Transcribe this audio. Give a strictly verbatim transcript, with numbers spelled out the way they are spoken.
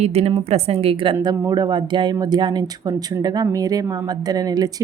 ఈ దినము ప్రసంగి గ్రంథం మూడవ అధ్యాయము ధ్యానించుకొనుచుండగా మీరే మా మధ్యన నిలిచి.